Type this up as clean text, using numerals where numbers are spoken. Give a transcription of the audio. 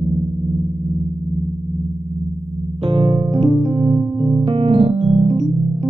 (no speech)